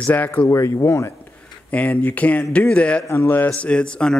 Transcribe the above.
Exactly where you want it. And you can't do that unless it's under.